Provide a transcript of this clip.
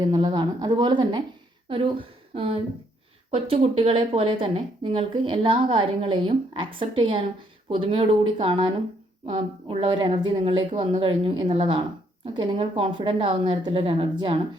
എന്നുള്ളതാണ്. അതുപോലെ തന്നെ ഒരു കൊച്ചു കുട്ടികളെ പോലെ തന്നെ നിങ്ങൾക്ക് എല്ലാ കാര്യങ്ങളെയും ആക്സെപ്റ്റ് ചെയ്യാനും പുതുമയോടുകൂടി കാണാനും ഉള്ള ഒരു എനർജി നിങ്ങളിലേക്ക് വന്നു കഴിഞ്ഞു എന്നുള്ളതാണ്. ഓക്കെ, നിങ്ങൾ കോൺഫിഡൻ്റ് ആവുന്ന തരത്തിലൊരു എനർജിയാണ്.